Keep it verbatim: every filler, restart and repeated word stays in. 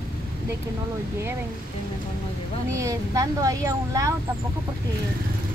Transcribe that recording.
De que no lo lleven. Es mejor no llevarlo. Ni estando ahí a un lado tampoco, porque.